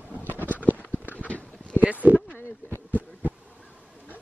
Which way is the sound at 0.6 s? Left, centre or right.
Right.